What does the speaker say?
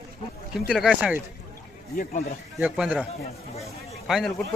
किमतीला काय सांगायचं? 1.15. 1.15. फायनल कुठं?